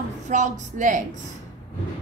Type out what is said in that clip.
Frog's legs.